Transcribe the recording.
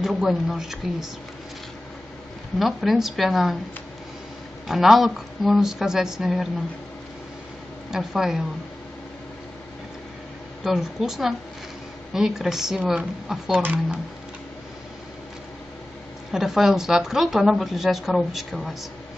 Другой немножечко есть. Но, в принципе, она аналог, можно сказать, наверное, Рафаэлло. Тоже вкусно и красиво оформлено. Рафаэлло если открыл, то она будет лежать в коробочке у вас.